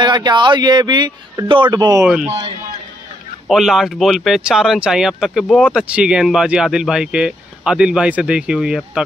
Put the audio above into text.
क्या, और ये भी डॉट बॉल। और लास्ट बॉल पे 4 रन चाहिए अब तक के। बहुत अच्छी गेंदबाजी आदिल भाई से देखी हुई है अब तक।